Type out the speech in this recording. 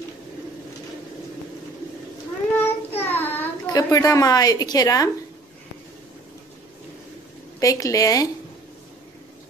Kıpırdama Kerem. Bekle.